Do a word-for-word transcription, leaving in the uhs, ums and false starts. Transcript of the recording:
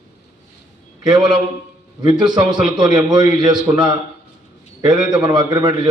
కేవలం విద్యుత్ సంస్థలతో ఎంఓయూ చేసుకున్న ఏదైతే మనం అగ్రిమెంట్లు.